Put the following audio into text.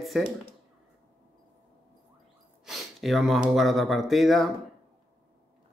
Este. Y vamos a jugar otra partida.